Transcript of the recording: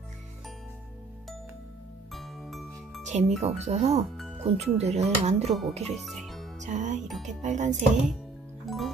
재미가 없어서 곤충들을 만들어 보기로 했어요. 자, 이렇게 빨간색 한번.